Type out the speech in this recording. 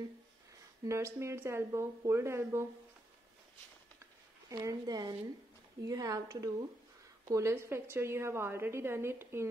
Nursemaid's elbow, pulled elbow, and then you have to do Colles fracture. You have already done it in.